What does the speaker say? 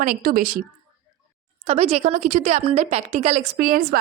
একটু বেশি। তবে যে কোনো কিছুতে আপনাদের প্র্যাকটিক্যাল এক্সপিরিয়েন্স।